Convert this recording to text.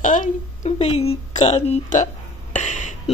Ay, me encanta.